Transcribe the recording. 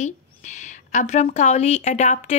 Abram Cowley adapted.